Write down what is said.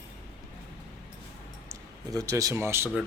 ఇది వచ్చేసి master bed.